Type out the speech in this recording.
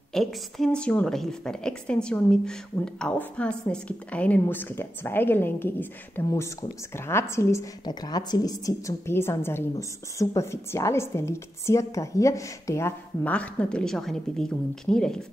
Extension oder hilft bei der Extension mit. Und aufpassen, es gibt einen Muskel, der zweigelenkig ist, der Musculus gracilis. Der Gracilis zieht zum Pes anserinus superficialis, der liegt circa hier. Der macht natürlich auch eine Bewegung im Knie, der hilft